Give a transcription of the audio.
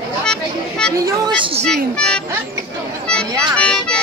Wie Joris gezien? Ja.